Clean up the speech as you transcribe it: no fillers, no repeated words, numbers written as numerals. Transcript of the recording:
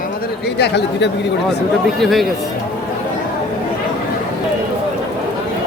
আমাদের এইটা খালি দুইটা বিক্রি করে। দুটো বিক্রি হয়ে গেছে।